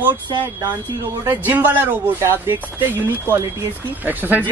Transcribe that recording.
Robots है, dancing robot है, gym वाला रोबोट है, आप देख सकते हैं, यूनिक क्वालिटी है इसकी। एक्सरसाइज।